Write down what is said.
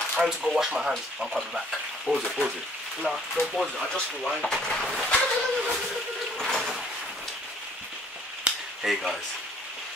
I need to go wash my hands. I'm coming back. Pause it, pause it. No, don't pause it. I just rewind it. Hey guys.